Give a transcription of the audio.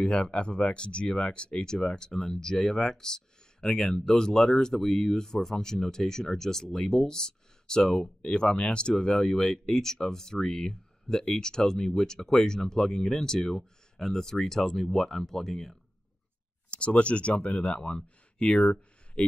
We have f of x, g of x, h of x, and then j of x. And again, those letters that we use for function notation are just labels. So if I'm asked to evaluate h of 3, the h tells me which equation I'm plugging it into, and the 3 tells me what I'm plugging in. So let's just jump into that one. Here,